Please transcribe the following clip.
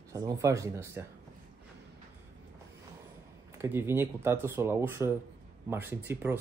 Să nu-mi faci din astea. Că devine cu tată-s la ușă, m-aș simți prost.